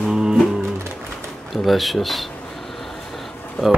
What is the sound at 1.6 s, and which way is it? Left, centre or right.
Speech, centre.